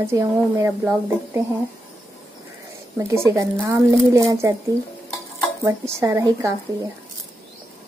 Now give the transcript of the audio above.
वो मेरा ब्लॉग देखते हैं। मैं किसी का नाम नहीं लेना चाहती, बस इशारा ही काफ़ी है।